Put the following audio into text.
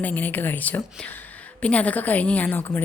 എങ്ങനെയൊക്കെ കഴിച്ചു. പിന്നെ അതൊക്കെ കഴിഞ്ഞ് ഞാൻ നോക്കുമ്പോൾ.